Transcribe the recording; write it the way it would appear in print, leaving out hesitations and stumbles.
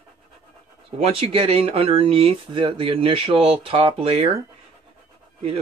So once you get in underneath the initial top layer, you